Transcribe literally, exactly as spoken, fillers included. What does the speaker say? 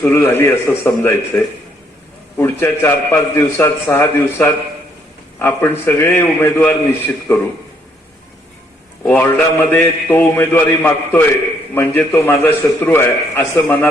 सुरू झाली असं समजायचंय. पुढच्या चार पाच दिवसात, सहा दिवसात आपण सगळे उमेदवार निश्चित करू. वॉर्डामध्ये तो उमेदवारी मागतोय म्हणजे तो माझा शत्रू आहे असं मनात.